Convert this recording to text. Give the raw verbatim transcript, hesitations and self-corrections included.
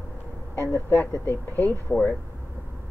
And the fact that they paid for it.